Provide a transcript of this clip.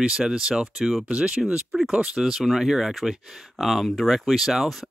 Reset itself to a position that's pretty close to this one right here, actually, directly south.